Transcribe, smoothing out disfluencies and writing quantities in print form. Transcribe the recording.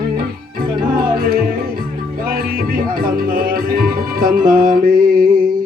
കണ്ണാലേ കരിമീൻ തന്നാലേ തന്നാലേ.